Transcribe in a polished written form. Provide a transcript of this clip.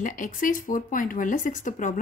Exercise 4.1ல sixth problem.